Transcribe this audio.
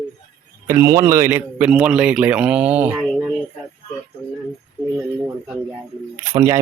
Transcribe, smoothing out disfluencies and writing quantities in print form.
เป็นม้วนเลยเลข เป็นม้วนเลขเลย อ๋อ นั่งนั่นก็เก็บตรงนั้น นี่มันม้วนของยายมัน ของยาย